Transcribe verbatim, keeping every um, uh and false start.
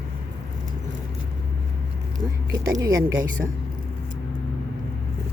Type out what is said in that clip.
Ay, kita nyo yan, guys, ha?